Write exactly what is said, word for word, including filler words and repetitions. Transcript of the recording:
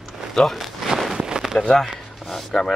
Rồi, đẹp dai. Camera.